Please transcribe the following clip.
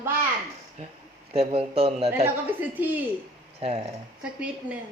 บ้าน แต่เบื้องต้นนะ แล้วเราก็ไปซื้อที่ ใช่ สักนิดหนึ่ง